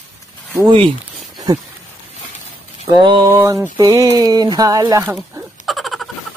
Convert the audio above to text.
Uy. Konti na lang.